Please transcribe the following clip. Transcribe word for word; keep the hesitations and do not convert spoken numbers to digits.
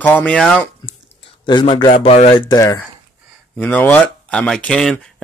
Call me out? There's my grab bar right there. You know what? I might can.